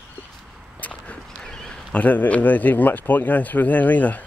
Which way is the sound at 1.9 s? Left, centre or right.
Left.